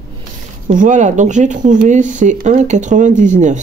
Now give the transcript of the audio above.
Voilà, donc j'ai trouvé, c'est 1,99.